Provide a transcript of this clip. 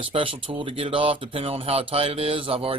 A special tool to get it off depending on how tight it is. I've already